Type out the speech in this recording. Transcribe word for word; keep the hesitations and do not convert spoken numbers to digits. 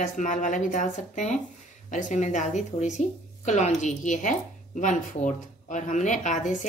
इस्तेमाल वाला भी डाल सकते हैं। और इसमें मैंने डाल दी थोड़ी सी कलौंजी, ये है वन फोर्थ। और हमने आधे से।